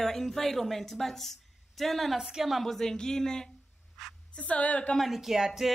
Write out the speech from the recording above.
Environment, but tena nasikia mambo zengine. Sasa wewe kama ni caretaker.